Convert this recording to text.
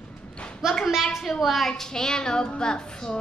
Welcome back to our channel, but for